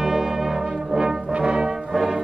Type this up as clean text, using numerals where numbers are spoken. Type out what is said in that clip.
(no speech)